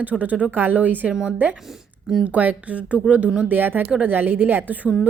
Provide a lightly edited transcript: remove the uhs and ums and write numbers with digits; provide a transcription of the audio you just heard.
ছোটো ছোটো কালো ইসের মধ্যে কয়েক টুকরো ধুনো দেয়া থাকে, ওটা জ্বালিয়ে দিলে এত সুন্দর।